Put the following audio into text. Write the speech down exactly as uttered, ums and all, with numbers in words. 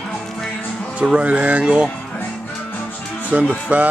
It's a right angle. Send a fax.